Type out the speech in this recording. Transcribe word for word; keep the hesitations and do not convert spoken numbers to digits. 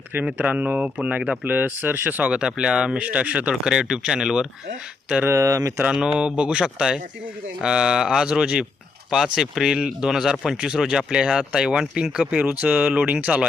शेतकरी मित्रांनो, पुन्हा एकदा आपलं सहर्ष स्वागत आहे आपल्या मिस्टर अक्षय तोडकर यूट्यूब चॅनलवर. तर अ, मित्रांनो, बघू शकताय, अ, आज रोजी पाच एप्रिल दोन हजार पंचवीस रोजी आपल्या ह्या तैवान पिंक पेरूचं लोडिंग चालू आहे.